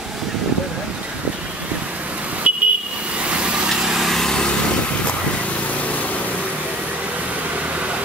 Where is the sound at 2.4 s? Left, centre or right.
Right.